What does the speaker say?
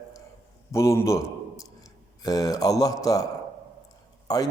bulundu. Allah da aynı.